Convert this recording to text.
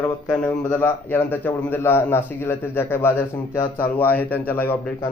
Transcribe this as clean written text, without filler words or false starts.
काय नवीन बदला यानंतरच्या पुढे नाशिक जिल्ह्यातील ज्या काही बाजार समित्या चालू आहे त्यांच्या लाईव्ह अपडेट.